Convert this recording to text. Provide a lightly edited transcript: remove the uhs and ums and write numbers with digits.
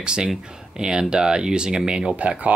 Mixing and using a manual petcock.